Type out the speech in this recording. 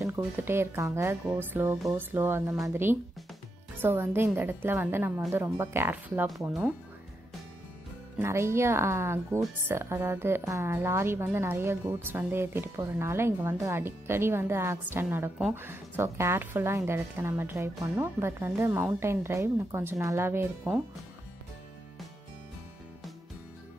கொடுத்துட்டே இருக்காங்க, கோ ஸ்லோ கோ ஸ்லோ அந்த மாதிரி. ஸோ வந்து இந்த இடத்துல வந்து நம்ம வந்து ரொம்ப கேர்ஃபுல்லாக போகணும். நிறைய கூட்ஸ், அதாவது லாரி வந்து நிறைய கூட்ஸ் வந்து ஏற்றிட்டு போகிறனால இங்கே வந்து அடிக்கடி வந்து ஆக்சிடென்ட் நடக்கும். ஸோ கேர்ஃபுல்லாக இந்த இடத்துல நம்ம ட்ரைவ் பண்ணணும். பட் வந்து மவுண்டைன் ட்ரைவ் கொஞ்சம் நல்லாவே இருக்கும்.